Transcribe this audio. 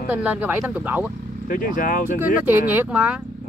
Tinh lên cái 70-80 độ. Thế chứ sao? Chứ nó truyền nhiệt mà.